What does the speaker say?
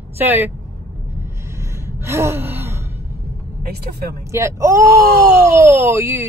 So, Are you still filming? Yeah. Oh, you